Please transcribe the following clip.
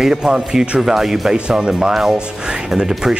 Upon future value based on the miles and the depreciation.